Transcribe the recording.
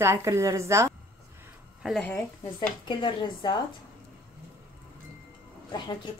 على كل الرزات. هلا هيك نزلت كل الرزات، رح نترك.